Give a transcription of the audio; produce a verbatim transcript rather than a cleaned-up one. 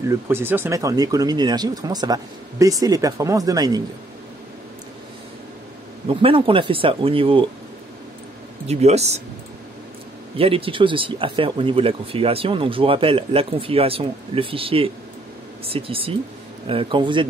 Le processeur se mette en économie d'énergie, autrement ça va baisser les performances de mining. Donc maintenant qu'on a fait ça au niveau du BIOS, il y a des petites choses aussi à faire au niveau de la configuration. Donc je vous rappelle, la configuration, le fichier, c'est ici. Euh, quand vous êtes